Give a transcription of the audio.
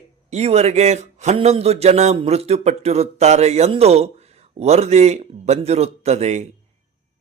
ಈವರೆಗೆ 11 ಜನ ಮೃತ್ಯುಪಟ್ಟಿರುತ್ತಾರೆ ಎಂದು ವರದಿ ಬಂದಿರುತ್ತದೆ.